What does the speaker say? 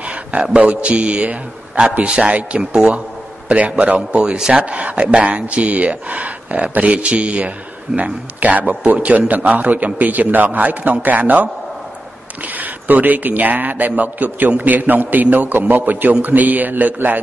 បូជាអភិសេកចំពោះព្រះបរមពោធិសត្វឲ្យបានជាព្រះរាជាណា។ ការបពួកជនទាំងអស់រួចអំពីចំណងហើយ ក្នុងការនោះ ពុរិកញ្ញាដែលមកជួបជុំគ្នាក្នុងទីនោះក៏មកប្រជុំគ្នាលើកឡើង។